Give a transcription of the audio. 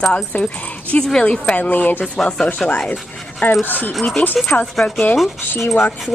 Dog, so she's really friendly and just well socialized. We think she's housebroken. She walks